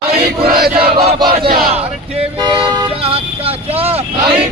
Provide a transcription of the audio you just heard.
अरे ठेवी आमच्या हक्काच्या.